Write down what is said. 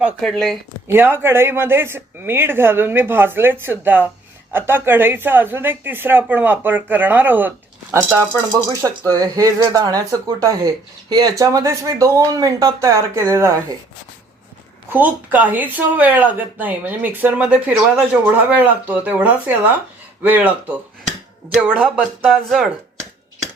पाखडले. ह्या कढईमध्येच मीठ घालून मी भाजलेत सुद्धा. आता कढईचा अजून एक तिसरा आपण वापर करणार आहोत. आता आपण बघू शकतोय, हे जे दाण्याचं कूट आहे हे याच्यामध्येच मी 2 मिनिटात तयार केलेलं आहे. खूप काहीच वेळ लागत नाही, म्हणजे मिक्सरमध्ये फिरवायला जेवढा वेळ लागतो तेवढाच याला वेळ लागतो. जेवढा बत्ता जड.